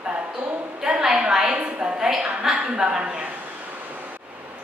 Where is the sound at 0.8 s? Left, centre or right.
Centre.